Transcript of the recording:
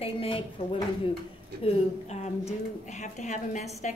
They make for women who do have to have a mastectomy.